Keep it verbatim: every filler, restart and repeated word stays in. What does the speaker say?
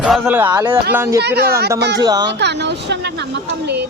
అసలు కాలేదు అట్లా అని చెప్పారు కదా అంత మంచిగా. నాకు అనవసరం, నాకు నమ్మకం లేదు.